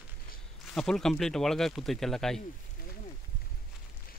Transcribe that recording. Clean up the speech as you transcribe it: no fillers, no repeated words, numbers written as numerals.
Full complete ಒಳಗೆ ಕೂತೈತಿ ಎಲ್ಲ ಕಾಯಿ.